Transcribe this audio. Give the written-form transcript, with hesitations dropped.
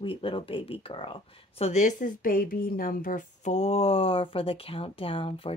Sweet little baby girl. So this is baby number 4 for the countdown for